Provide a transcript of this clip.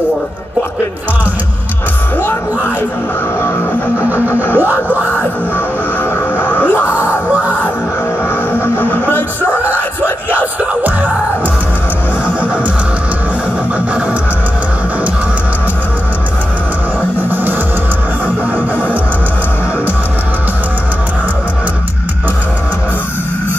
More fucking time. One life! One life! One life! Make sure it ends with you still winning!